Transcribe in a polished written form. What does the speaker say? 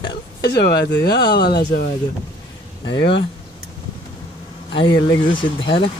لا شماتة يا الله، لا شماتة. أيوه اي اللكزس، شد حيلك.